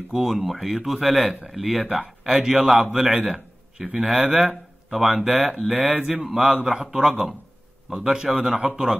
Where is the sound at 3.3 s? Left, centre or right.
Centre.